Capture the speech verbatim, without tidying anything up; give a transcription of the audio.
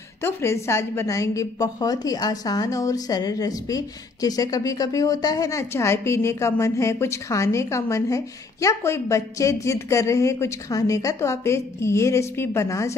तो फ्रेंड्स, आज बनाएंगे बहुत ही आसान और सरल रेसिपी। जैसे कभी कभी होता है ना, चाय पीने का मन है, कुछ खाने का मन है, या कोई बच्चे जिद कर रहे हैं कुछ खाने का, तो आप ये रेसिपी बना सकते।